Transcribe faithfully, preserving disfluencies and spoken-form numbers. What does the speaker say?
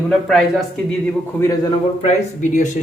এগুলো প্রাইস আজকে দিয়ে দিব খুবই reasonable price. Video শেষ।